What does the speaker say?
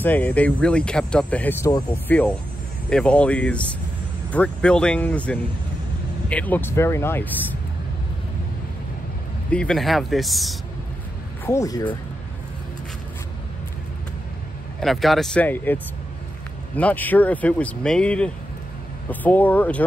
Say they really kept up the historical feel. They have all these brick buildings and it looks very nice. They even have this pool here. And I've got to say, it's not sure if it was made before or during.